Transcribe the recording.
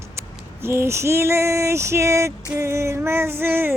Yeşil ışık, kırmızı.